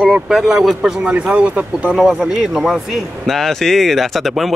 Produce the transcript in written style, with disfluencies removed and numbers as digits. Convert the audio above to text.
Color perla, güey, es personalizado, güey, esta puta no va a salir, nomás así. Nada, sí, hasta te pueden